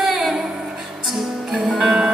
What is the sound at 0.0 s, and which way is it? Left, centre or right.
Music, centre.